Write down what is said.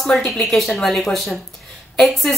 Multiplication वाले question. X is